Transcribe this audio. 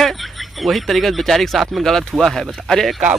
वही तरीके से बेचारी के साथ में गलत हुआ है। बता, अरे का।